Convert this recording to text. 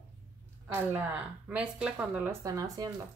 a la mezcla cuando lo están haciendo.